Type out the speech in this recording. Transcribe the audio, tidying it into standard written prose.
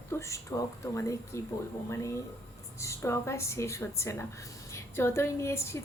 Stock তোমাদের কি বলবো, মানে স্টক আর শেষ হচ্ছে না, যতই নিয়ে এসেছি।